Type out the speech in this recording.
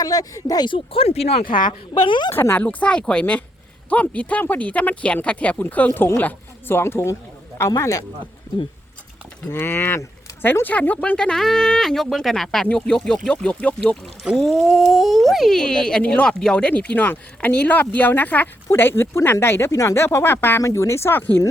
เลยได้สุกคนพี่น้องค่ะ เบิ้งขนาดลูกไส้ข่อยแม่ท่อมปิดเทอมพอดีถ้ามันแขนคักแถพุ่นเครื่องถุงล่ะสองถุงเอามาแล้ว งานใส่ลุงชาติยกเบิ้งกันนะยกเบิ้งกันนะปาดยกยกยกยกยกยกยกโอ้ยอันนี้รอบเดียวเด้อนี่พี่น้อง อันนี้รอบเดียวนะคะ ผู้ใดอึดผู้นั้นได้เด้อพี่น้องเด้อเพราะว่าปลามันอยู่ในซอกหิน